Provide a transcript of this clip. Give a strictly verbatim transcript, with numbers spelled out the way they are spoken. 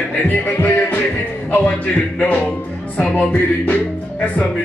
And even though you're tricky, I want you to know some of it in you and some.